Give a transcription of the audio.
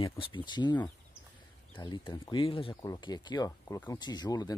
Com os pintinhos, ó. Tá ali tranquila, já coloquei aqui, ó. Coloquei um tijolo dentro.